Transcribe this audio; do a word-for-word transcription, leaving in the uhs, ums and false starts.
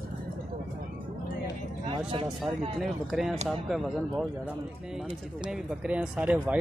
माशाल्लाह सारे जितने भी बकरे हैं, सबका वज़न बहुत ज़्यादा। ये जितने भी बकरे हैं, सारे वाइट।